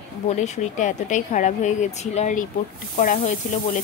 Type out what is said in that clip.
বোনের শরীরটা এতটাই খারাপ হয়ে গেছিলো আর রিপোর্ট করা হয়েছিল বলে।